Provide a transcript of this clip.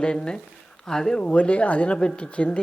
തന്നെ അത് ഓല് അതിനെപ്പറ്റി.